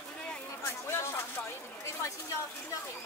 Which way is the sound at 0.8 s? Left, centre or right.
Left.